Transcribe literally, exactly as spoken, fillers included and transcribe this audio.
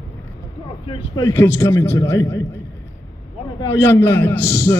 I've got a few speakers coming today. One of our young lads. Uh,